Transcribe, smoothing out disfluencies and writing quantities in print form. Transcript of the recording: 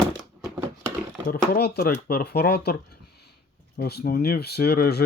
Перфоратор як перфоратор. Основні всі режими.